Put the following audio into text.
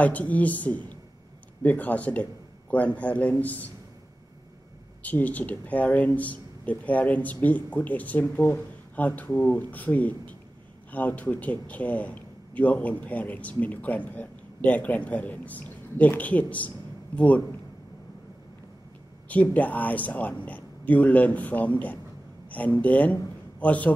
Quite easy because the grandparents teach the parents, the parents be good example how to treat, how to take care your own parents, mean their grandparents. The kids would keep their eyes on that. You learn from that. And then also.